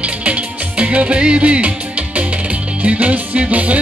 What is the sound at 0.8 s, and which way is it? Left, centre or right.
Music, right.